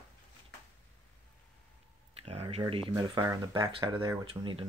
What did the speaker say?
There's already a humidifier on the back side of there, which we'll need to